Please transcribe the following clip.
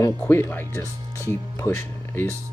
Don't quit. Like, just keep pushing. It's